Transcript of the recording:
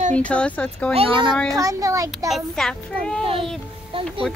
Can you tell us what's going on, Aria? Kind of like it's a parade. What